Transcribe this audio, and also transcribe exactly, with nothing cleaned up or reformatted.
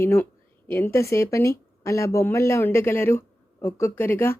నేను ఎంతసేపని అలా బొమ్మల్లా ఉండగలరు? ఒక్కొక్కరుగా.